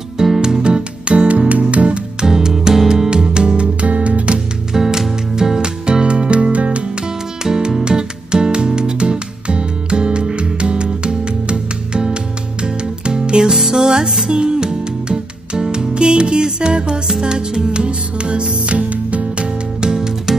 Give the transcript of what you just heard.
Eu sou assim, quem quiser gostar de mim, sou assim.